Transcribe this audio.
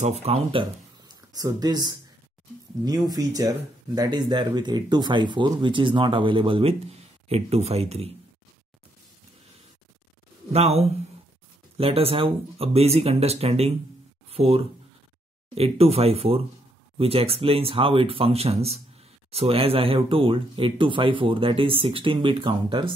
Of counter. So this new feature that is there with 8254, which is not available with 8253. Now let us have a basic understanding for 8254, which explains how it functions. So as I have told, 8254, that is 16-bit counters.